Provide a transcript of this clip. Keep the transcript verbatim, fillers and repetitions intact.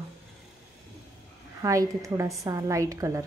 हा इथे थोडासा लाईट कलर.